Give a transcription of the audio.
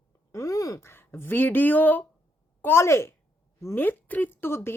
Video কলে নেতৃত্ব।